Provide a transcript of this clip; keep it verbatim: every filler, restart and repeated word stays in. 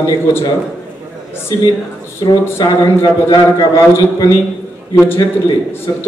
बनेको छ। सीमित स्रोत साधन र बजारका बावजुद पनि यो क्षेत्रले।